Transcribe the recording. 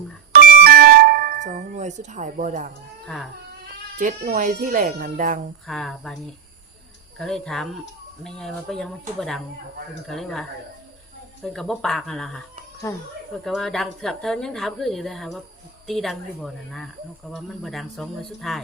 สองหน่วยสุดท้ายบ่ดัง ค่ะ เจ็ดหน่วยที่แรกนั้นดัง ค่ะบาดนี้ ก็เลยถามแม่ยายว่าไปยังมันคือบ่ดังเพิ่นก็เลยว่าเพิ่นก็บ่ปากนั่นล่ะค่ะ ค่ะ เพิ่นก็ว่าดังเถอะเธอยังถามคืออยู่เลยค่ะว่าตีดังอยู่บ่นั่นนะหนูก็ว่ามันบ่ดังสองหน่วยสุดท้าย